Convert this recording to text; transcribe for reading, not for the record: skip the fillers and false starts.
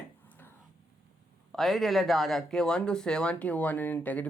5 ಎಳೆ ದಾರಕ್ಕೆ ಒಂದು ಸೇವಂತಿ ಹೂವನ್ನು ನೀನು ತೆಗೆದು.